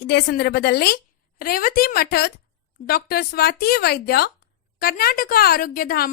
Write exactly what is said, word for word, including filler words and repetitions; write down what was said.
ಇದೇ ಸಂದರ್ಭದಲ್ಲಿ ರೇವತಿ ಮಠದ್, ಡಾಕ್ಟರ್ ಸ್ವಾತಿ ವೈದ್ಯ, ಕರ್ನಾಟಕ ಆರೋಗ್ಯಧಾಮ.